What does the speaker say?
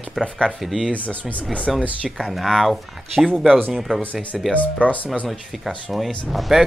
Para ficar feliz, a sua inscrição neste canal, ativa o belzinho para você receber as próximas notificações, papel e